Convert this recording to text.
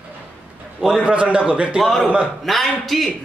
ओली प्रचण्डको व्यक्तिगत रूपमा। 90।